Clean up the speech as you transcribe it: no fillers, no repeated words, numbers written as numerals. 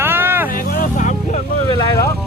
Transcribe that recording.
แตกมาแล้วสามเครื่องก็ไม่เป็นไรหรอก